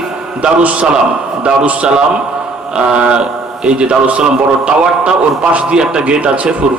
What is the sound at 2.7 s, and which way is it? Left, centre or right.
A man's voice, right.